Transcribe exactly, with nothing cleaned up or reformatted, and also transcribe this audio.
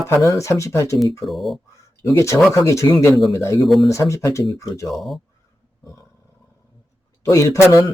파는 삼십팔 점 이 퍼센트. 이게 정확하게 적용되는 겁니다. 여기 보면 삼십팔 점 이 퍼센트죠. 또 일 파는.